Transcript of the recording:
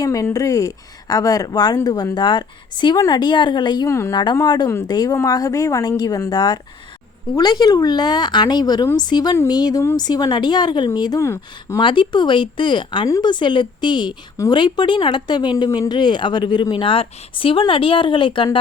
என்று அவர் வாழ்ந்து வந்தார். சிவனடியார்களையும் நடமாடும் தெய்வமாகவே வணங்கி வந்தார். உலகில் உள்ள அனைவரும் சிவன் மீதும் சிவனடியார்கள் மீதும் மதிப்பு வைத்து அன்பு செலுத்தி முறைப்படி நடத்த வேண்டும் என்று அவர் விரும்பினார். சிவனடியார்களை கண்டால்.